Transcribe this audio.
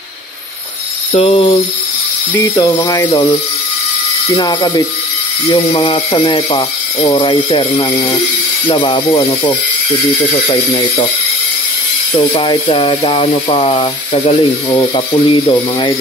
So dito mga idol, kinakabit yung mga sanepa o riser ng lababo, ano po. So dito sa side na ito. So kahit gaano pa kagaling o kapulido mga idol.